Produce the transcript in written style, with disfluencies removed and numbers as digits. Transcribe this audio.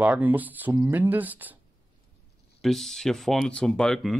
Wagen muss zumindest bis hier vorne zum Balken.